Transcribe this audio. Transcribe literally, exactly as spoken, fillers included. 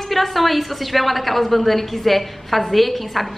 Inspiração aí, se você tiver uma daquelas bandanas e quiser fazer, quem sabe.